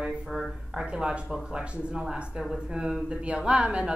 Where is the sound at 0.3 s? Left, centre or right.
Centre.